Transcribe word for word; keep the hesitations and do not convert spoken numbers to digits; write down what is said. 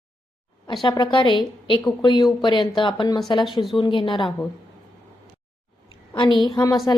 अशा प्रकारे एक उकळी येऊपर्यंत आपण मसाला शिजवून घेणार आहोत आणि हा मसाला.